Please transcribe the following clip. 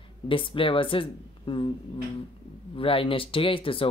Display versus brightness, ठीक है। तो।